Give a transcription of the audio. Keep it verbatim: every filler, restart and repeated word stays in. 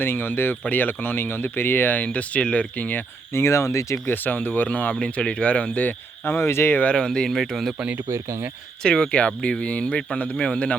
நீங்கள் வந்து படி அளக்கணும், நீங்கள் வந்து பெரிய இண்டஸ்ட்ரியில் இருக்கீங்க, நீங்கள் தான் வந்து சீஃப் கெஸ்ட்டாக வந்து வரணும் அப்படின்னு சொல்லிட்டு வேறு வந்து நம்ம விஜயை வேறு வந்து இன்வைட் வந்து பண்ணிட்டு போயிருக்காங்க. சரி ஓகே, அப்படி இன்வைட் பண்ணதுமே வந்து நம்ம.